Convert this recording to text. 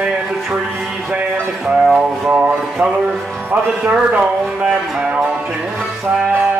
And the trees and the clouds are the color of the dirt on that mountainside.